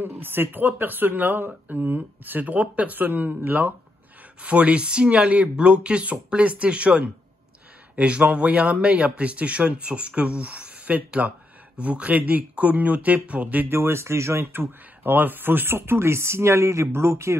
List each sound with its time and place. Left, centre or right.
0.0 s speech: right
3.0 s speech: right
4.4 s speech: right
13.7 s speech: right
14.5 s speech: right